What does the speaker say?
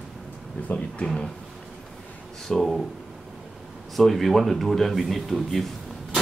It's not eating. So if you want to do, then we need to give.